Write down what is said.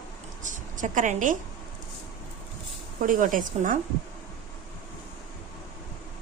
చక్కెర అండి, పొడి కొట్టేసుకుందాం.